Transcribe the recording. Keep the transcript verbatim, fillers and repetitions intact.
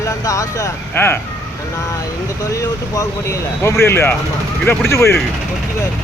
அந்த ஆசை. ஆ. நான் இந்த தொழிலை விட்டு போக முடியல. போக முடியலையா? ஆமா. இதை பிடிச்சி போயிருக்கு. கொச்சி.